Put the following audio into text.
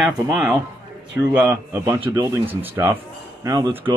Half a mile through a bunch of buildings and stuff. Now let's go.